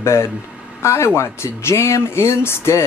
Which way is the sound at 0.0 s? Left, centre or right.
Left.